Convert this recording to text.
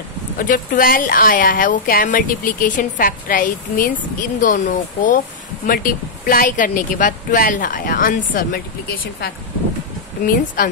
और जो 12 आया है वो क्या है, मल्टीप्लिकेशन फैक्टर है। It means in दोनों को मल्टीप्लाई करने के बाद 12 आया answer, multiplication factor means.